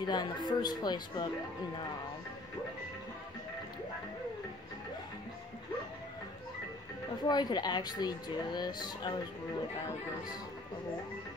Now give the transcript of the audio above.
Do that in the first place, but no. Before I could actually do this, I was really bad at this level.